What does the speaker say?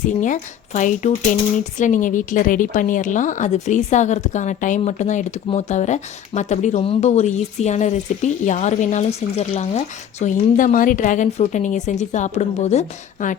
ஈஸிங்க. 5 to 10 மினிட்ஸில் நீங்கள் வீட்டில் ரெடி பண்ணிடலாம். அது ஃப்ரீஸ் ஆகிறதுக்கான டைம் மட்டும்தான் எடுத்துக்குமோ தவிர மற்றபடி ரொம்ப ஒரு ஈஸியான ரெசிபி, யார் வேணாலும் செஞ்சிடலாங்க. ஸோ இந்த மாதிரி ட்ராகன் ஃப்ரூட்டை நீங்கள் செஞ்சு சாப்பிடும்போது